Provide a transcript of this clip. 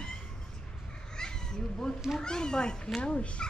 You bought motorbike, Lewis.